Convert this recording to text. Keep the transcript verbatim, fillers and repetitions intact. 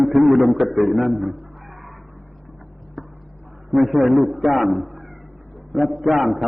ถึงอุดมคตินั่น ไม่ใช่ลูกจ้าง รับจ้างท